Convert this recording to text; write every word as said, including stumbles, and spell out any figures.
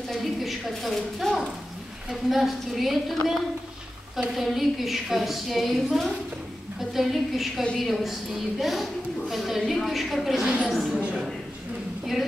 Katalikiška tauta, kad mes turėtume katalikišką Seimą, katalikišką vyriausybę, katalikišką prezidentūrą. Ir